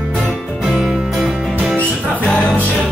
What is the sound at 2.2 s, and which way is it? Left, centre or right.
Music, centre.